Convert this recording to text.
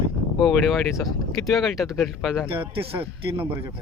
बोबडेवाडीचा. कितव्या गटात गटपास झाला? त्या 3 नंबरच्या.